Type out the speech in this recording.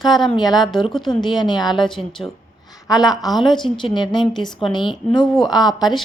ఎలా దొరుకుతుంది అని ఆలోచించు. అలా ఆలోచించి నిర్ణయం తీసుకొని నువ్వు ఆ.